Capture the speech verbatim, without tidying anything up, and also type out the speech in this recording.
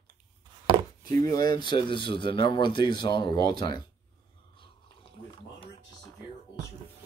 T V Land said this was the number one theme song of all time. With moderate to severe ulcerative.